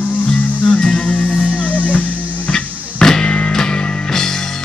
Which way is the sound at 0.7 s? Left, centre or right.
Left.